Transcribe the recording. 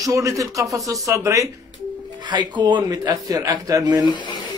خشونة القفص الصدري حيكون متأثر أكثر من.